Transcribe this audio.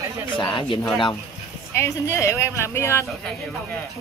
Xã Vĩnh Hội Đông. Em xin giới thiệu em là My Anh.